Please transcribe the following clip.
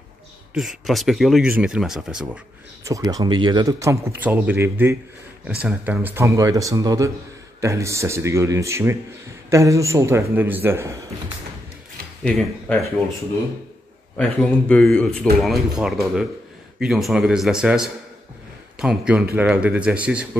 Düz prospekt yolu 100 metr məsafəsi var. Çox yaxın bir yerdədir. Tam kupçalı bir evdir. Yəni sənədlərimiz tam qaydasındadır. Dəhliz hissəsidir gördüyünüz kimi. Dəhlizin sol tərəfində bizdə evin ayaq yolusudur. Ayaq yolunun böyük ölçüdə olanı yuxarıdadır. Videonun sonuna qədər izləsəz tam görüntülər əldə edəcəksiniz.